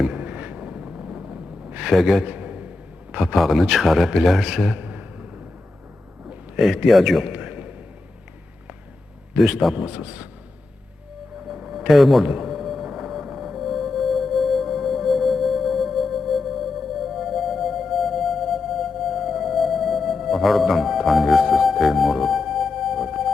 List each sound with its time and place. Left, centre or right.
0.1 s gasp: right
1.9 s speech: centre
2.2 s a sound: right
3.3 s a man's voice: centre
4.8 s a sound: right
6.8 s speech: centre
7.3 s a sound: right
9.4 s speech: centre
9.7 s a man's voice: right
11.4 s music: centre
11.9 s music: centre